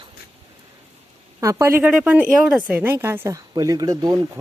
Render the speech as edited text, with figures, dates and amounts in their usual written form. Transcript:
पलीकडे पण एवढंच आहे नाही का असं? पलीकडे दोन.